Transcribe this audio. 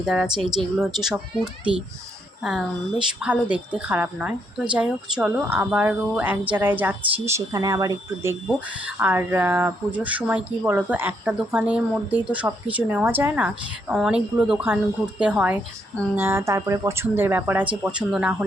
আছে, এই যেগুলো হচ্ছে সব কুর্তি, বেশ ভালো দেখতে, খারাপ নয়। তো যাই হোক, চলো আবারও এক জায়গায় যাচ্ছি, সেখানে আবার একটু দেখব। আর পুজোর সময় কি বলো তো, একটা দোকানের মধ্যেই তো সব কিছু নেওয়া যায় না, অনেকগুলো দোকান ঘুরতে হয়। তারপরে পছন্দের ব্যাপার আছে, পছন্দ না হলে।